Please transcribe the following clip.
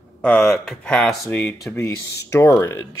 capacity to be storage.